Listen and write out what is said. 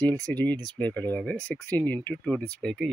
LCD display கிடையாது, 16:2 டிஸ்பிளேக்கு.